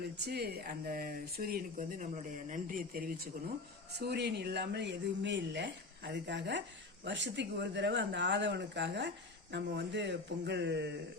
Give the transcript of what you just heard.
வச்சு அந்த சூரியனுக்கு வந்து நம்மளுடைய நன்றியை தெரிவிச்சுக்கணும். சூரியன் இல்லாமல் எதுவுமே இல்லை. அதுக்காக வருஷத்துக்கு ஒரு தடவை அந்த ஆதவனுக்காக நம்ம வந்து பொங்கல்.